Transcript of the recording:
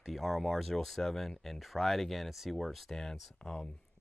The RMR 07 and try it again and see where it stands.